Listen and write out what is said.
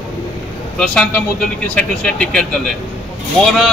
ପ୍ରଶାନ୍ତ ମୁଦୁଲିକି ସେଠୁ ସେ ଟିକେଟ୍ ଦେଲେ। ମୋର।